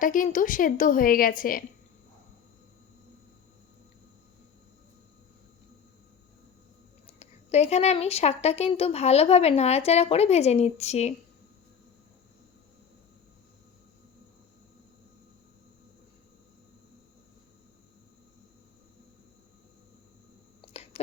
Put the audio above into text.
কিন্তু সেদ্ধ হয়ে গেছে। তো এখানে আমি শাকটা কিন্তু ভালোভাবে নাড়াচাড়া করে ভেজে নিচ্ছি। তো